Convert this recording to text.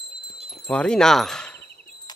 悪いな。